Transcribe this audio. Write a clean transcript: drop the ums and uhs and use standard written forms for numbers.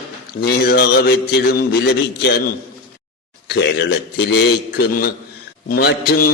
നേതാവെത്തിടും വിലപിക്കാൻ കേരളത്തിലേക്കൊന്ന് മാറ്റുന്നു.